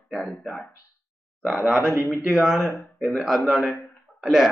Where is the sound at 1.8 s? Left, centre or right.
Left.